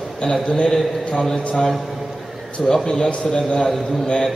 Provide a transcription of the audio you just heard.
And I donated countless time to helping young students learn how to do math.